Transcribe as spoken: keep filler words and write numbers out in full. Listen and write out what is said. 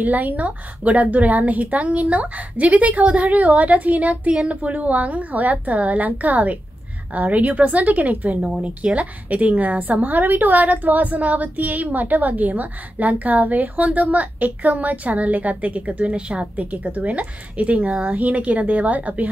ගිහිල්ලා ඉන්නවා. ගොඩක් දුර යන්න හිතන් ඉන්නවා. ජීවිතේ කවදා හරි ඔයාටත් හීනයක් තියෙන්න පුළුවන්. ඔයත් ලංකාවේ රේඩියෝ ප්‍රසන්ටර් කෙනෙක් වෙන්න ඕනේ කියලා. ඉතින් සමහර විට ඔයාටත් වාසනාව තියෙයි මට වගේම ලංකාවේ හොඳම එකම channel එකත් එක්ක එකතු වෙන්න, ෂාත් එක්ක එකතු වෙන්න. ඉතින් හීන කියන දේවල් අපි.